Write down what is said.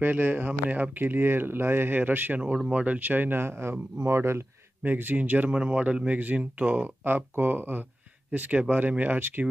पहले हमने आपके लिए लाए हैं Russian old model, China model magazine, German model magazine. तो आपको इसके बारे में आज की।